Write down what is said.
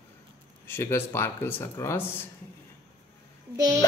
Sugar sparkles across. They.